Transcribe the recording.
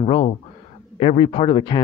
Roll. Every part of the